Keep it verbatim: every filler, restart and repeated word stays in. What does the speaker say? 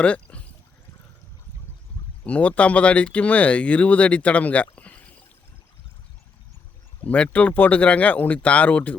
நூற்றம்பது அடிக்கும் இருபது அடி தடமுங்க. மெட்டல் போட்டுக்கிறாங்க. உனி தார் ஓட்டி.